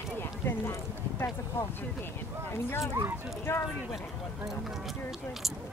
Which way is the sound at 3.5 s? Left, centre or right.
Left.